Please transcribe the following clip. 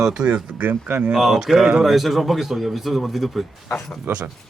No tu jest gębka, nie? A, okej, dobra, jeszcze już mam bokiem stoi, więc to ma dwie dupy. Proszę.